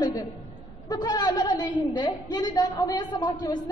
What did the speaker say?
Bu kararlar aleyhinde yeniden Anayasa Mahkemesi'ne